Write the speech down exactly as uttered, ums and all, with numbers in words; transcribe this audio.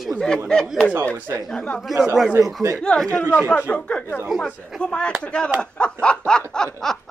What's going on? That's all we're saying. Get up right real quick. Yeah, get it up right real quick. Yeah, put my, put my act together.